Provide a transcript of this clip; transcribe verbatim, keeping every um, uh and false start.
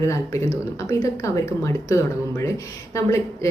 താല്പര്യം തോന്നും. അപ്പോൾ ഇതൊക്കെ അവർക്ക് മടുത്തു തുടങ്ങുമ്പോൾ നമ്മൾ.